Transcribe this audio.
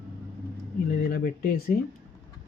ఇలా పెట్టేసి.